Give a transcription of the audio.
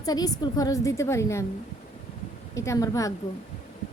বাচ্চার স্কুল খরচ দিতে পারি না আমি, এটা আমার ভাগ্য।